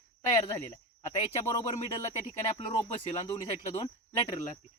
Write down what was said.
तयार झालेला आहे. आता याच्याबरोबर मिडलला त्या ठिकाणी आपलं रोप बसेल आणि दोन्ही साईडला दोन लॅटरल लागतील.